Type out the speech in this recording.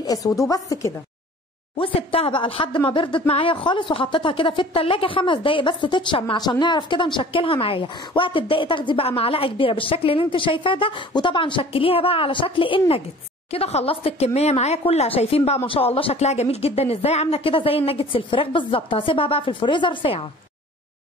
الأسود وبس كده. وسبتها بقى لحد ما بردت معايا خالص، وحطيتها كده في التلاجة 5 دقايق بس تتشمع عشان نعرف كده نشكلها معايا. وهتبداي تاخدي بقى معلقه كبيرة بالشكل اللي انت شايفاه ده، وطبعا شكليها بقى على شكل الناجتس. كده خلصت الكمية معايا كلها، شايفين بقى ما شاء الله شكلها جميل جدا إزاي، عامله كده زي الناجتس الفراخ بالظبط. هسيبها بقى في الفريزر ساعة.